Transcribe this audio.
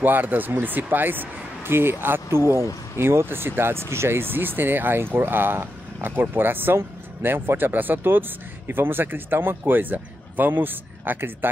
Guardas municipais que atuam em outras cidades que já existem, né, a corporação, né? Um forte abraço a todos e vamos acreditar uma coisa, vamos acreditar.